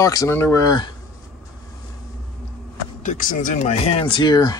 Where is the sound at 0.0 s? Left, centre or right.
Centre.